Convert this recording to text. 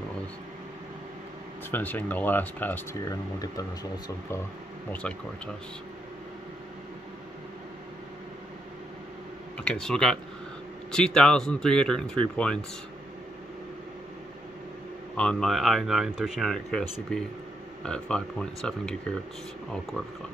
It was. It's finishing the last pass here, and we'll get the results of the multi-core test. Okay, so we got 2,303 points on my i9 1300K SCP at 5.7 gigahertz all core overclock.